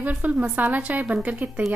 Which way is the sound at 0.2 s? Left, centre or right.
Right.